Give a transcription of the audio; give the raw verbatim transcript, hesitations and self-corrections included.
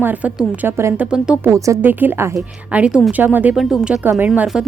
मार्फत तुमच्यापर्यंत पण तो पोचत देखील आहे आणि तुमच्यामध्ये पण तुमच्या कमेंटमार्फत.